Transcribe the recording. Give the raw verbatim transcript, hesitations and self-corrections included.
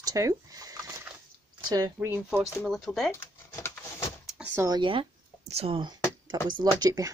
too, to reinforce them a little bit. So yeah, so that was the logic behind.